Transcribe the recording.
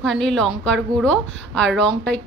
একটুখানি লঙ্কার গুঁড়ো, আর রঙটা।